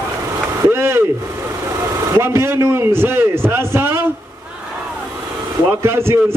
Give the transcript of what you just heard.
Hey, mwambieni huyu mzee sasa, wakazi.